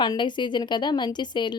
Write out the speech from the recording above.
పండగ సీజన్ కదా, మంచి సేల్.